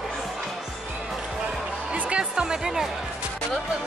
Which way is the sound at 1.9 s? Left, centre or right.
Right.